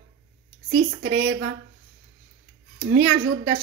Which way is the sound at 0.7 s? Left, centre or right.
Right.